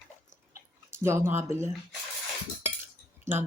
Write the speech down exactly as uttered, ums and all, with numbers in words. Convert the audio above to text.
Hindi ako nakabili.